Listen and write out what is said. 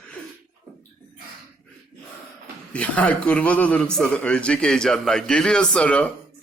Ya kurban olurum sana, ölecek heyecandan. Geliyor soru.